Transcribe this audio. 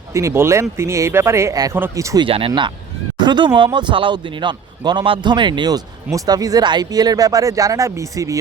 তিনি বললেন তিনি এই ব্যাপারে এখনও কিছুই জানেন না। শুধু মোহাম্মদ সালাউদ্দিনই নন, গণমাধ্যমের নিউজ মুস্তাফিজের আইপিএলের ব্যাপারে জানে না বিসিবি।